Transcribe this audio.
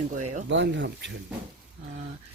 거예요? 13,000. 아,